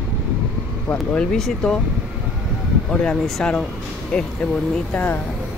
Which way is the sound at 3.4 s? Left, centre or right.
Centre.